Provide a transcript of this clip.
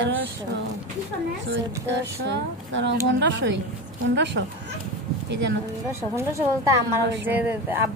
1300, 1400, 1500, 1500 কি যেন। 1500, 1500 বলতে আমার ওই যে।